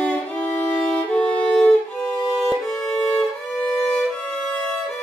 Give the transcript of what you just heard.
(no speech)